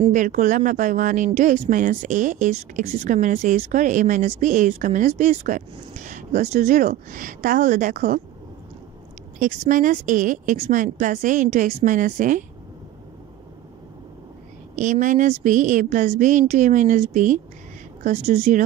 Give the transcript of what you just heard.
বের করলে আমরা পাই one into x minus a, x square minus a square, a minus b, a square minus b square equals to 0। তাহলে দেখো, x minus a, x plus a into x minus a, a minus b, a plus b into a minus b equals to 0।